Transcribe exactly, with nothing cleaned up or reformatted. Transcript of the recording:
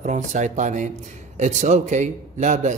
Ron سايطاني. It's okay، لا بأس.